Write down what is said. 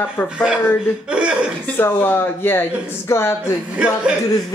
Preferred. So yeah, you just gonna have to do this.